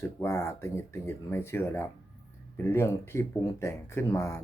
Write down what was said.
สึกว่าตะหงิดตะหงิดไม่เชื่อแล้ว เป็นเรื่องที่ปรุงแต่งขึ้นมา